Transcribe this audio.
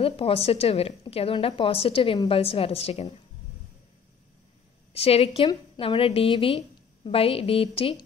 Positive വരും. Okay, അതുകൊണ്ടാണ് positive impulse വരച്ചിരിക്കുന്നത്. ശരിക്കും നമ്മുടെ dV by dt.